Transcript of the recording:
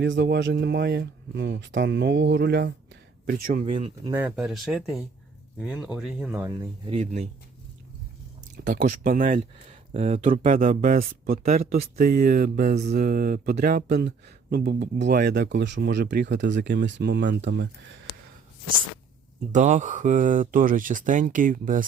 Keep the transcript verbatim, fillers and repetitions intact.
Зауважень немає. Ну, стан нового руля. Причому він не перешитий, він оригінальний, рідний. Також панель, е, торпеда без потертостей, без е, подряпин. Ну, бо буває деколи, що може приїхати з якимись моментами. Дах е, теж чистенький, без.